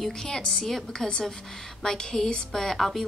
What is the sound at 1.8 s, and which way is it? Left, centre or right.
Speech, centre.